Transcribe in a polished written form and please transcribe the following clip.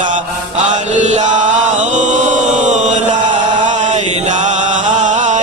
আল্লাহ লা ইলাহা।